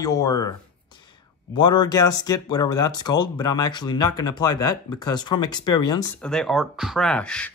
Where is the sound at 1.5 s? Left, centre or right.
Centre.